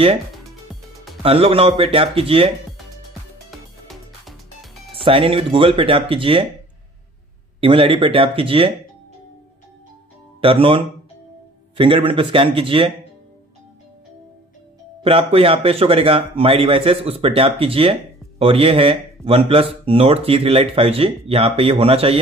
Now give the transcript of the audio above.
Unlock now पे tap कीजिए, sign in with Google पे टैप कीजिए, ईमेल आईडी पे टैप कीजिए, turn on, fingerprint पे स्कैन कीजिए। फिर आपको यहाँ पे शो करेगा माई डिवाइसेस, उस पर टैप कीजिए और ये है OnePlus Nord CE 3 Lite 5G, यहाँ पे ये होना चाहिए।